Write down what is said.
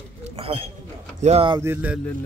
يا ودي.